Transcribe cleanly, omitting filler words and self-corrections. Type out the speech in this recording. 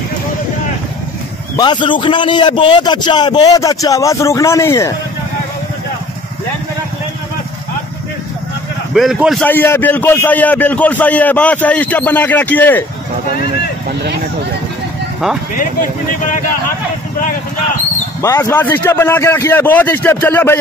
बस रुकना नहीं है, बहुत अच्छा है, बहुत अच्छा, बस रुकना नहीं है। बिल्कुल सही है, बिल्कुल सही है, बिल्कुल सही है, बस यही स्टेप बना के रखिए। 15 मिनट हो गया। हाँ बस बस स्टेप बना के रखिए, बहुत स्टेप। चलिए भैया।